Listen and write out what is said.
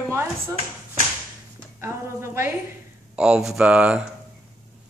Myosin out of the way. Of the.